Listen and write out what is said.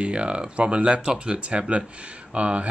From a laptop to a tablet.